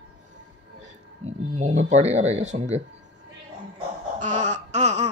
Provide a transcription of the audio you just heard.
मुंह में पानी आ रहा है क्या सुन के?